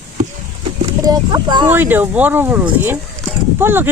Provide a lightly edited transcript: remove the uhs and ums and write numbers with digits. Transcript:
কই দেও বড় বড় রে। পড়লো।